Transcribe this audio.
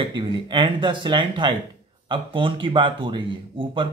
And the slant height, अब कोन की बात हो रही है, ऊपर।